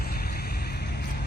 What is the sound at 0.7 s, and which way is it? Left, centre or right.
Vehicle, left.